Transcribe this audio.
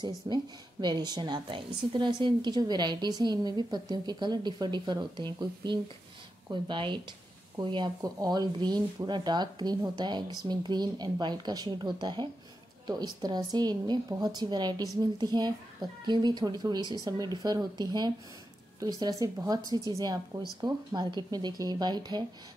इसमें वेरिएशन आता है। इसी तरह से इनकी जो वेराइटीज़ हैं इनमें भी पत्तियों के colour differ differ होते हैं। कोई पिंक, कोई वाइट, कोई आपको ऑल ग्रीन, पूरा डार्क ग्रीन होता है, जिसमें green and white का शेड होता है। तो इस तरह से इनमें बहुत सी वैरायटीज़ मिलती हैं। पत्तियाँ भी थोड़ी थोड़ी सी सब में डिफ़र होती हैं। तो इस तरह से बहुत सी चीज़ें आपको इसको मार्केट में, देखिए वाइट है।